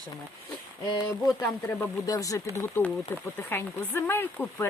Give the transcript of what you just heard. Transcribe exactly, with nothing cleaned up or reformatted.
Е, Бо там треба буде вже підготовувати потихеньку земельку.